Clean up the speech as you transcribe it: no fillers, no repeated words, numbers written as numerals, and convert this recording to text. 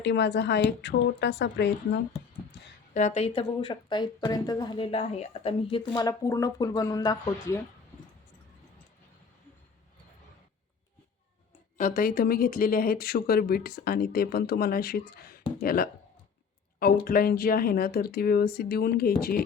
माझा हा एक छोटासा प्रयत्न. तर आता इथं बघू शकता इथपर्यंत झालेलं आहे. आता मी हे तुम्हाला पूर्ण फूल बनवून दाखवते. आता इथं मी घेतलेले आहेत शुगर बीट्स आणि ते पण तुम्हाला अशीच याला आउटलाईन जी आहे ना तर ती व्यवस्थित देऊन घ्यायची.